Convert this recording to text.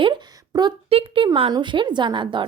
প্রত্যেকটি মানুষের জানা দরকার।